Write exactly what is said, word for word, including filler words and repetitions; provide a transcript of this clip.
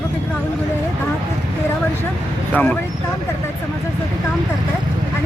Advocate Rahul Ghule हे दहा ते तेरा वर्ष चळवळीत काम करतायत, समाजासाठी काम करतायत आणि.